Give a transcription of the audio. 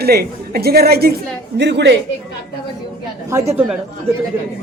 आणि जे काही रायझिंग निरगुडे. एक कागदावर लिहून घ्या ना. हा, देतो मॅडम, देतो, देतो.